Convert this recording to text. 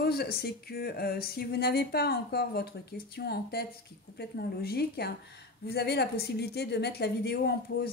C'est que si vous n'avez pas encore votre question en tête, ce qui est complètement logique, vous avez la possibilité de mettre la vidéo en pause.